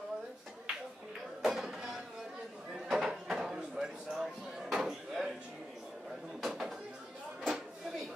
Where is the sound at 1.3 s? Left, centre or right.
Centre.